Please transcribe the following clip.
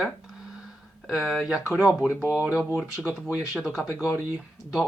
Jak Robur, bo Robur przygotowuje się do kategorii do